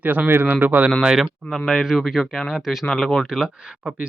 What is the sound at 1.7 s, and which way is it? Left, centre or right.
Speech, centre.